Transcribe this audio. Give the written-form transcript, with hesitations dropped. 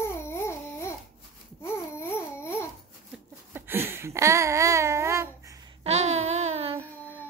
Ah.